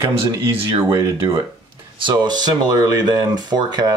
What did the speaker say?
Comes an easier way to do it. So similarly then, forecast.